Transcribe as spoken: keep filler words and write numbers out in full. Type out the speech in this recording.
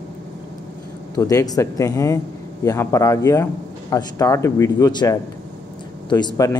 तो देख सकते हैं यहाँ पर आ गया start video chat. तो इस पर नहीं।